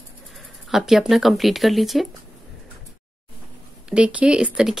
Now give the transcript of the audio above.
आप ये अपना कंप्लीट कर लीजिए। देखिए इस तरीके।